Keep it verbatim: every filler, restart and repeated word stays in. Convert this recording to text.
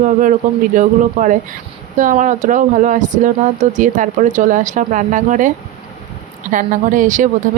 এরকম ভিডিওগুলো করে। তো আমার অতটাও ভালো আসছিলো না। তো দিয়ে তারপরে চলে আসলাম রান্নাঘরে। রান্নাঘরে এসে প্রথমে।